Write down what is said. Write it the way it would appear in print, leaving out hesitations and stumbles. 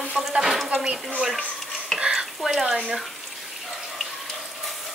Pagkatapos kong gamitin, wala na.